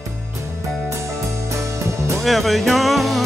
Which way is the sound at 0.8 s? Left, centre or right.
Right.